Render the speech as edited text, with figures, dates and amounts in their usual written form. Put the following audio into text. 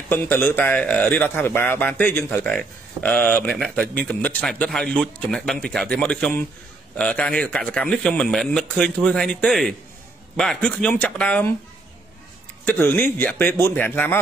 ពឹងទៅលើតែរាជរដ្ឋាភិបាលបានទេយើងត្រូវតែម្នាក់ម្នាក់តែមានគំនិតច្នៃប្រឌិតហើយលួចចំណេះដឹងពីក្រៅប្រទេសមកដូចខ្ញុំការងារកសិកម្មនេះខ្ញុំមិនមែននឹកឃើញធ្វើថ្ងៃនេះទេបាទគឺខ្ញុំចាប់ផ្ដើមគិតរឿងនេះរយៈពេល4 5ឆ្នាំមក។